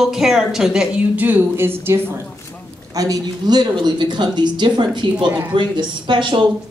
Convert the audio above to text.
Character that you do is different. I mean, you literally become these different people and bring the special